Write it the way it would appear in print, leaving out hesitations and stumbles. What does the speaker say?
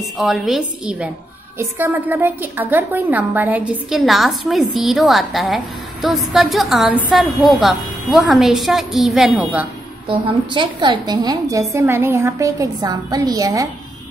Always even. इसका मतलब है कि अगर कोई नंबर है जिसके लास्ट में 0 आता है तो उसका जो आंसर होगा वो हमेशा इवन होगा। तो हम चेक करते हैं, जैसे मैंने यहाँ पे एक एग्जांपल लिया है।